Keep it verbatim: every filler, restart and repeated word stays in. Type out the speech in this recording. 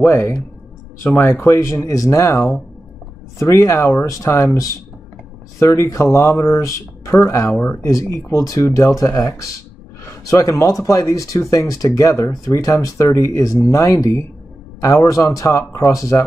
Away. So my equation is now three hours times thirty kilometers per hour is equal to delta x. So I can multiply these two things together. three times thirty is ninety. Hours on top crosses out.